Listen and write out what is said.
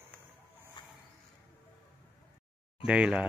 Đây là.